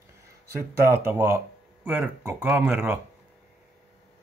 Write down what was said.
Sitten täältä vaan verkkokamera.